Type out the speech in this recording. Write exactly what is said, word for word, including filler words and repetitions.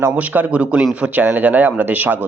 নমস্কার, গুরুকুল ইনফো চ্যানেলে জানাই আপনাদের স্বাগত।